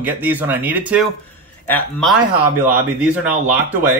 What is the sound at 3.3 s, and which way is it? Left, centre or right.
Speech, centre.